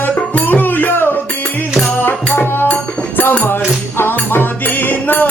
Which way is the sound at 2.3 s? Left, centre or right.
Left.